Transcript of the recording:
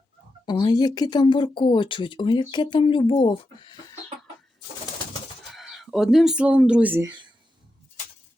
Ой, які там воркочуть, ой, яке там любов. Одним словом, друзі,